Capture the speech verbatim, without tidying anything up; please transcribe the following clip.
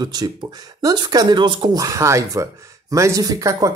Do tipo. Não de ficar nervoso com raiva, mas de ficar com